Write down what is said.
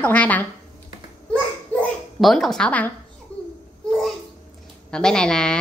Cộng 2 bằng 4 cộng 6 bằng. Ở bên này là.